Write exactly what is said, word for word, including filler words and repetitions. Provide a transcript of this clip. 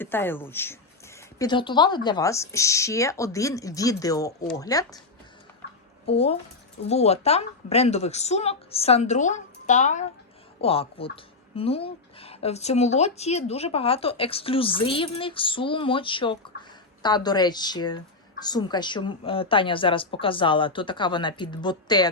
Вітає Луч. Підготували для вас ще один відеоогляд по лотам брендових сумок Сандро та Оаквуд. Ну, в цьому лоті дуже багато ексклюзивних сумочок. Та, до речі, сумка, що е, Таня зараз показала, то така вона під Боттега.